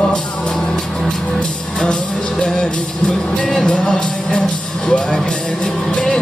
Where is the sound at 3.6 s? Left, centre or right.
Centre.